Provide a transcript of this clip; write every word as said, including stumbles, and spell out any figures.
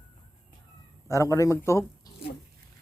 Aram ka na magtuhog.